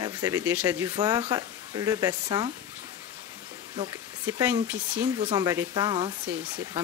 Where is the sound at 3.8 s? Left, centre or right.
Centre.